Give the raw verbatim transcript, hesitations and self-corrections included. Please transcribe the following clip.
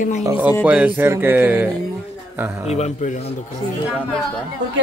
O, o puede ser que... Ajá. Y va empeorando, creo. Porque